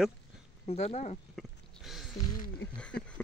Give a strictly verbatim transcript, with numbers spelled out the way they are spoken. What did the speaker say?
Да-да. Семейный.